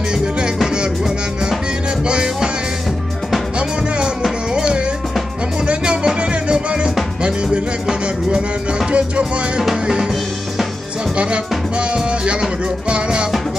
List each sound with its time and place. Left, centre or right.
2.0 s music: right
4.2 s music: right
8.3 s music: right
9.2 s music: centre
11.9 s music: right